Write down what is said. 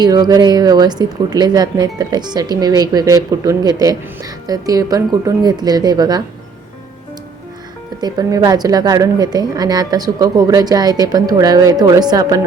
तीळ वगैरे व्यवस्थित कुटले जात नाहीत, तर त्याच्यासाठी मी वेगवेगळे कुटून घेते. तर तीळ पण कुटून घेतलेले ते बघा, तर ते पण मी बाजूला काढून घेते. आणि आता सुकं खोबरं जे आहे ते पण थोडा वेळ थोडंसं आपण.